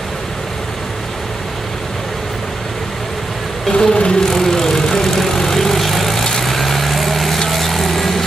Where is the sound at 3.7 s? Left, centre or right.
Left.